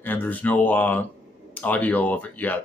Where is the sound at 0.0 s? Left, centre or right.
Centre.